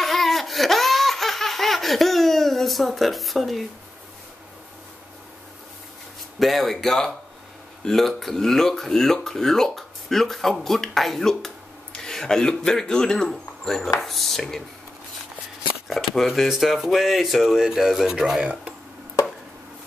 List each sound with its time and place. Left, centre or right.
0.0 s laughter: centre
6.4 s speech: centre
15.9 s speech: centre
18.4 s speech: right
19.2 s chopping: left